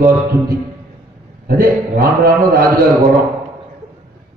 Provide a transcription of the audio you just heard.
వస్తుంది. అదే రాను రాను రాజుగారు గుర్రం.